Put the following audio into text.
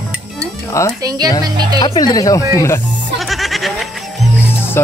Ah? Single man mi kay Apil diri sa una.